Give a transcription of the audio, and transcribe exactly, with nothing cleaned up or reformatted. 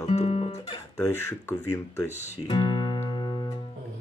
Лад. Дальше квинта си.